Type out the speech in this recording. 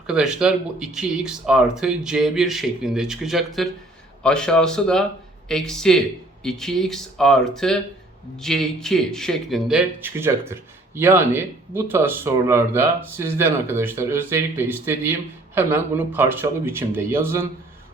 Arkadaşlar, bu 2x artı c1 şeklinde çıkacaktır. Aşağısı da eksi 2x artı c2 şeklinde çıkacaktır. Yani bu tarz sorularda sizden arkadaşlar özellikle istediğim, hemen bunu parçalı biçimde yazın.